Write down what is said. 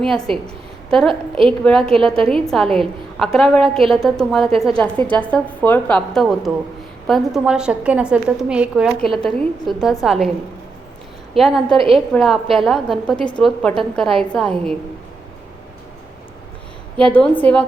असेल तर एक वेळा केलं तरी चालेल. 11 वेळा केलं तर तुम्हाला त्याचा जास्तीत जास्त फळ प्राप्त होतो, परंतु तुम्हाला शक्य नसेल तर तुम्ही एक वेळा केलं तरी सुद्धा चालेल. यानंतर एक वेळा आपल्याला गणपती स्तोत्र पठण करायचं आहे. या दोन सेवा.